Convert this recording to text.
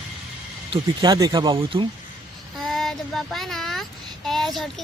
तो फिर क्या देखा बाबू तुम? तो पापा ना छोटकी।